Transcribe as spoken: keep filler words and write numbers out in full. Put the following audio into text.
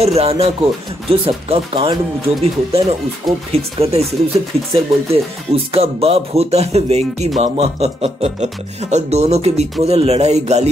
राणा को, जो सबका कांड जो भी होता है ना उसको फिक्स करता है, इसलिए उसे फिक्सर बोलते हैं। उसका बाप होता है वेंकी मामा। और दोनों के बीच में होता है लड़ाई, गाली।